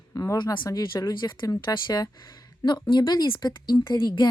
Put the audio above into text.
Można sądzić, że ludzie w tym czasie nie byli zbyt inteligentni.